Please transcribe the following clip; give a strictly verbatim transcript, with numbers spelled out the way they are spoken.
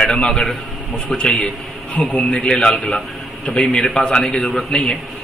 Madam अगर मुझको चाहिए घूमने के लिए लाल किला, तो भाई मेरे पास आने की ज़रूरत नहीं है।